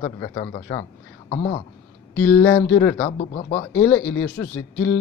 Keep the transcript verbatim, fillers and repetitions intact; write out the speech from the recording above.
Bir vətəndaşam. Amma dilləndirir də, bu, bax, elə eləyirsiniz,.